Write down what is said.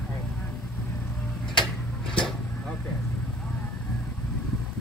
Okay.